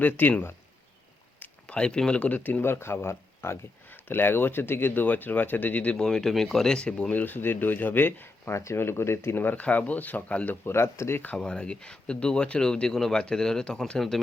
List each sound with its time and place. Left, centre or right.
0.0 s speech: left
1.6 s speech: centre
6.0 s speech: centre
7.1 s speech: left
8.5 s speech: left
10.7 s speech: left
11.3 s speech: centre